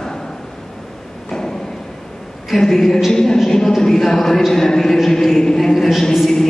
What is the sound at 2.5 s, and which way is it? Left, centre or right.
A woman's voice, centre.